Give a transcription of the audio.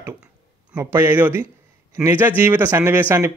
35వది, నిజ జీవిత సన్నివేశాన్ని.